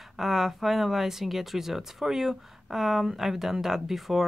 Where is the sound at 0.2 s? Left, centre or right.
Centre.